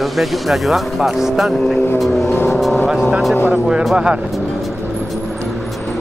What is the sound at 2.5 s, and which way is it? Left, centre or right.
Vehicle, centre.